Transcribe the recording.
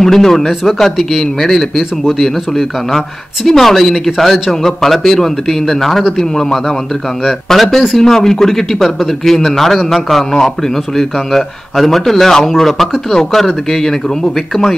முடிந்த உடனே சிவகார்த்திகேயன் மேடையில பேசும்போது என்ன சொல்லியிருக்காங்கன்னா, சினிமாவில் இன்னைக்கு சாதிச்சவங்க பல பேர் வந்துட்டு இந்த நாடகத்தின் மூலமா தான் வந்திருக்காங்க. பல பேர் சினிமாவில் கொடிக்கட்டி பறப்பதற்கு இந்த நாடகம் தான் காரணம் அப்படின்னு சொல்லியிருக்காங்க. அது மட்டும் இல்ல, அவங்களோட பக்கத்துல உட்கார்றதுக்கே எனக்கு ரொம்ப வெக்கமா